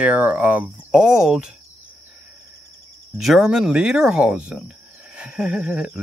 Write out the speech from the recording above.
Pair of old German Lederhosen.